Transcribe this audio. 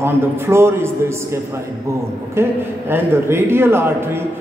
On the floor is the scaphoid bone, okay, and the radial artery.